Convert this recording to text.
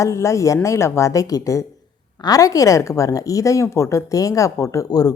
நல்லா எண்ணெயில் வதக்கிட்டு அரைக்கீரை இருக்குது பாருங்கள், இதையும் போட்டு தேங்காய் போட்டு ஒரு